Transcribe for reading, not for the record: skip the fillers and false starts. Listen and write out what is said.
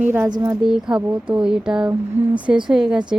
রাজমা দিয়েই খাবো, তো এটা শেষ হয়ে গেছে।